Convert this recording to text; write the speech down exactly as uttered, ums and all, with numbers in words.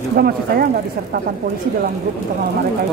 Enggak, maksud saya nggak disertakan polisi dalam grup internal mereka.